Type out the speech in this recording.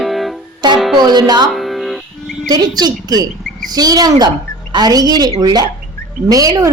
தற்போது நாம் திருச்சிக்கு ஸ்ரீரங்கம் அருகில் உள்ள மேலூர்.